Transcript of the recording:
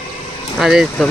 আর এই তো।